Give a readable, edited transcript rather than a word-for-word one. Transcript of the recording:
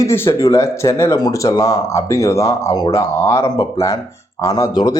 மீதி ஷெட்யூலை சென்னையில் முடிச்சிடலாம் அப்படிங்கிறது தான் அவங்களோட ஆரம்ப பிளான். ஆனால்.